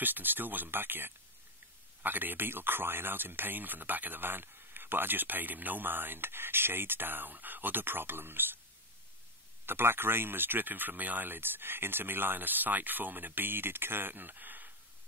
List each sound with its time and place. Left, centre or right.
0.0 s speech: right
9.7 s speech: right